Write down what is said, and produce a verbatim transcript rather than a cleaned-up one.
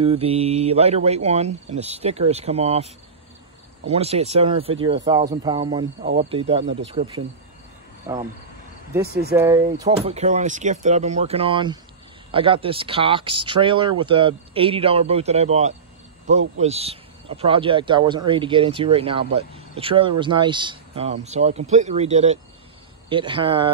The lighter weight one, and the sticker has come off. I want to say it's seven hundred fifty or a thousand pound one. I'll update that in the description. Um, this is a twelve foot Carolina skiff that I've been working on. I got this Cox trailer with a eighty dollar boat that I bought. Boat was a project I wasn't ready to get into right now, but the trailer was nice. Um, so I completely redid it. It has